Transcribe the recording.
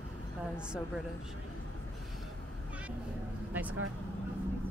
That is so British. Nice car.